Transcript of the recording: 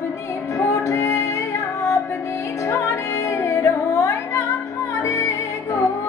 আপনি ফোটে আপনি ঝরে রয় না ঘরে গো।